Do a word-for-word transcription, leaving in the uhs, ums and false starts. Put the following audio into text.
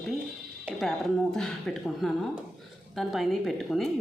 ఈ పేపర్ మూత పెట్టుకుంటున్నాను. దానిపైన పెట్టుకుని.